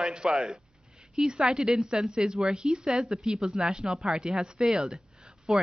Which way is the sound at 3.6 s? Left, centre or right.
Right.